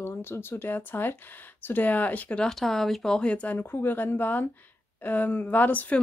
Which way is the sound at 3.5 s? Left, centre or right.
Left.